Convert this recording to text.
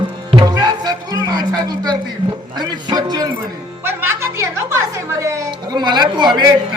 तुझ्या सद्गुण माझ्यात उतरतील आणि मी सज्जन बनेल. पण माका ती नको असे मरे. अगं, मला तू हवी आहेस.